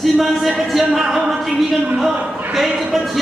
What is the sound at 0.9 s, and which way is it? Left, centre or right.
Speech, centre.